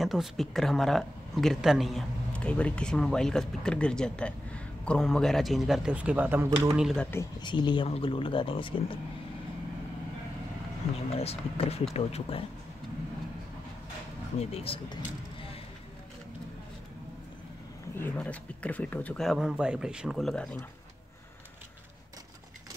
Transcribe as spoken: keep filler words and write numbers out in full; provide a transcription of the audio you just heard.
तो स्पीकर हमारा गिरता नहीं है। कई बार किसी मोबाइल का स्पीकर गिर जाता है, क्रोम वगैरह चेंज करते हैं उसके बाद हम ग्लू नहीं लगाते, इसीलिए हम ग्लू लगा देंगे इसके अंदर। ये हमारा स्पीकर फिट हो चुका है, ये देख सकते हैं, ये हमारा स्पीकर फिट हो चुका है। अब हम वाइब्रेशन को लगा देंगे।